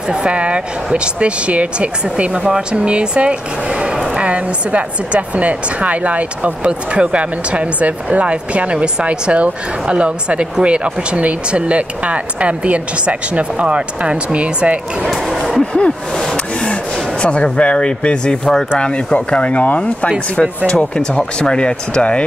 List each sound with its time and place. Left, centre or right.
0.1 s a woman's voice: right
15.0 s speech: centre
15.6 s a sound: left
17.2 s speech: left
18.8 s speech: left